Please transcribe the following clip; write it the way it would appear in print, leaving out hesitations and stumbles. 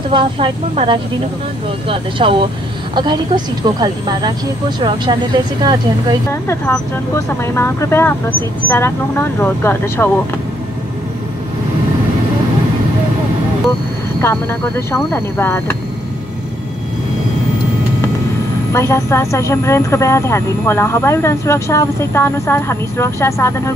अथवा फ्लाइट मोडमा राखिदिनु हुन अनुरोध गर्दछौँ। अगाडिको सिटको खल्तीमा राखिएको सुरक्षा निर्देशिका अध्ययन गरी तथा अवतरणको समयमा कृपया आफ्नो सिट सिधा राख्नुहुन अनुरोध गर्दछौँ। कामना गर्दछौँ। धन्यवाद। महिला तथा सज्जनवृन्द, कृपया ध्यान दिनुहोला। हवाई उडान सुरक्षा आवश्यकता अनुसार हामी सुरक्षा साधनहरू।